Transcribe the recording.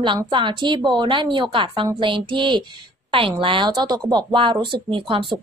หลังจากที่โบได้มีโอกาสฟังเพลงที่แต่งแล้วเจ้าตัวก็บอกว่ารู้สึกมีความสุข